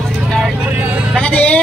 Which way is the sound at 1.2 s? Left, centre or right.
Centre.